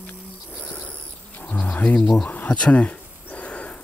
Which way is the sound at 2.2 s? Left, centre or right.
Left.